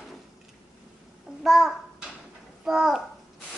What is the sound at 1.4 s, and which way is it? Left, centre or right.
Babbling, centre.